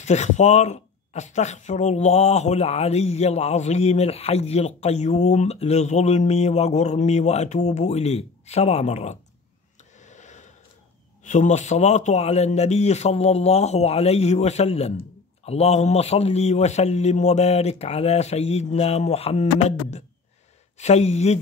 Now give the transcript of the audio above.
استغفار: أستغفر الله العلي العظيم الحي القيوم لظلمي وجرمي وأتوب إليه 7 مرات. ثم الصلاة على النبي صلى الله عليه وسلم: اللهم صل وسلم وبارك على سيدنا محمد سيد.